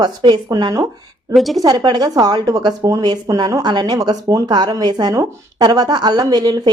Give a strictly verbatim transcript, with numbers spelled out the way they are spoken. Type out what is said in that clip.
పసుపు వేసుకున్నాను. రుచికి సరిపడగా సాల్ట్ ఒక స్పూన్ వేసుకున్నాను. అలానే ఒక స్పూన్ కారం వేసాను. తర్వాత అల్లం వెల్లుల్లి.